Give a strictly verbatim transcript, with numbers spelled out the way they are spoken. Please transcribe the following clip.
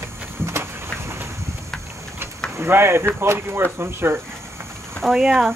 Right, if you're cold, you can wear a swim shirt. Oh yeah.